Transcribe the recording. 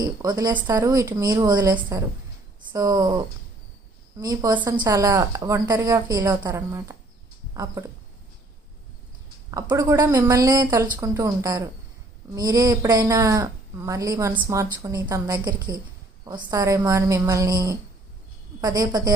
వదిలేస్తారు, ఇటు మీరు వదిలేస్తారు. సో మీ పర్సన్ చాలా ఒంటరిగా ఫీల్ అవుతారనమాట. అప్పుడు కూడా మిమ్మల్నే తలుచుకుంటూ ఉంటారు. మీరే ఎప్పుడైనా మళ్ళీ మనసు మార్చుకుని తన దగ్గరికి వస్తారేమో అని మిమ్మల్ని పదే పదే.